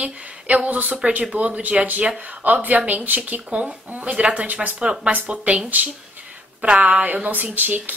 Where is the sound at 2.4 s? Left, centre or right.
Right.